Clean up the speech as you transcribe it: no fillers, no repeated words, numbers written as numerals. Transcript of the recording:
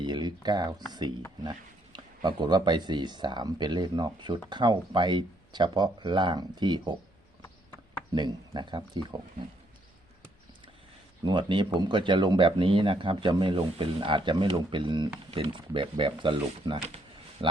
หรือ 94 นะ ปรากฏว่าไป 43 เป็นเลขนอกชุดเข้าไปเฉพาะล่างที่ 6 1 นะครับที่ 6 งวดนี้ผมก็จะลงแบบนี้นะครับ จะไม่ลงเป็นอาจจะไม่ลงเป็นแบบสรุปนะ